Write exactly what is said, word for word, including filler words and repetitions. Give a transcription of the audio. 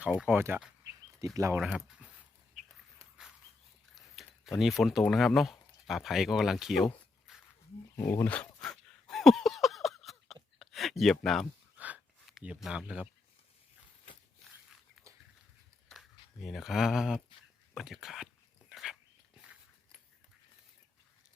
เขาก็จะ ติดเรานะครับ ตอนนี้ฝนตกนะครับเนาะป่าไผ่ก็กำลังเขียว โอ้นะครับ เหยียบน้ำ เหยียบน้ำนะครับ นี่นะครับ บรรยากาศนะครับ